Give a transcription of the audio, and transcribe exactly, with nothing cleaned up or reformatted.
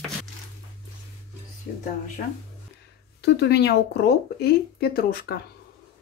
Сюда же. Тут у меня укроп и петрушка.